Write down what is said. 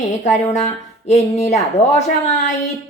കരുണ എന്നിൽ അദോഷമായി.